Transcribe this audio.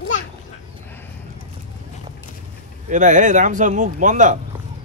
यता हे रामसँग मुख बन्द।